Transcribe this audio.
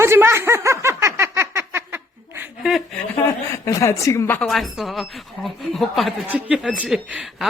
하지 마. 나 지금 막 왔어. 오빠도 찍어야지.